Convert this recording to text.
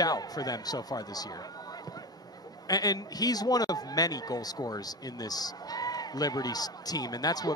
Out for them so far this year. And he's one of many goal scorers in this Liberty team, and that's what